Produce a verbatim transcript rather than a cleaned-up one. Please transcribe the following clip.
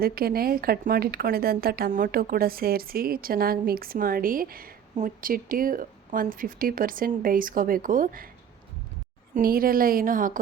ಅದಕ್ಕೇ cut ಮಾಡಿಟ್ಕೊಂಡಿದ್ದಂಥ tomato ಕೂಡ ಸೇರಿಸಿ ಚೆನ್ನಾಗಿ ಮಿಕ್ಸ್ ಮಾಡಿ ಮುಚ್ಚಿಟ್ಟು ಒಂದು ಫಿಫ್ಟಿ ಪರ್ಸೆಂಟ್ ಬೇಯಿಸ್ಕೋಬೇಕು. ನೀರೆಲ್ಲ ಏನು ಹಾಕೋ.